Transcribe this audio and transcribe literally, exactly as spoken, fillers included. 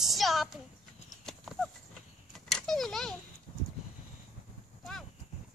Shopping. Here's a name. Dad.